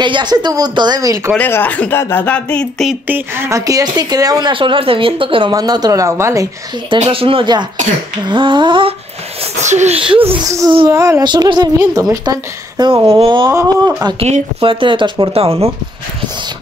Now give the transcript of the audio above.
Que ya sé tu punto débil, colega. Ta, ta, ta, ti, ti, ti. Aquí este crea unas olas de viento que lo manda a otro lado, ¿vale? 3, 2, 1, ya. Ah, las olas de viento me están... Oh, aquí fue teletransportado, ¿no?